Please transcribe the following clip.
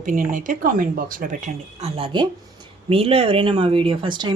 Opinion అయితే comment బాక్స్లో పెట్టండి. అలాగే మీలో ఎవరైనా మా video first time